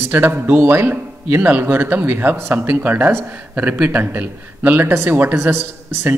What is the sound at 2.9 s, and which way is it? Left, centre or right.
A man's voice, right.